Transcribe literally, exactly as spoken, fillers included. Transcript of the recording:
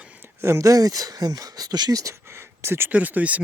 М дев'ять, М сто шість, п'ятдесят чотири сто вісімнадцять.